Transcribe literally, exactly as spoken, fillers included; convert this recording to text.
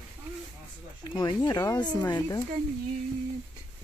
Ой, они разные, да? Нет.